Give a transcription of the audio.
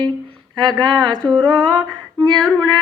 अघासुरो न्यरुण.